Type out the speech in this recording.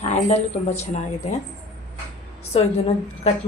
Handle ತುಂಬ ಚೆನ್ನಾಗಿದೆ. So ಇದನ್ನು ಕಟ್.